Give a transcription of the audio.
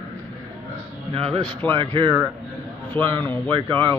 Now this flag here, flown on Wake Island.